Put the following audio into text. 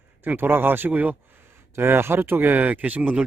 지금 돌아가시고요. 제 하루 쪽에 계신 분들.